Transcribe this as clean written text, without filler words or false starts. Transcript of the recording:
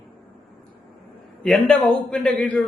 എന്റെ വകുപ്പിന്റെ കീഴിലുള്ള